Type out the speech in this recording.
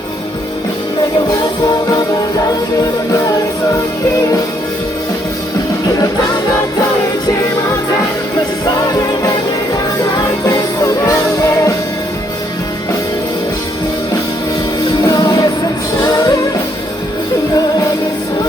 내게 와서 머물러주는 너의 손길. 그러다가 더 잊지 못해. 마치 서를 내밀어 나에게 소망해. 너의 상처를 너에게.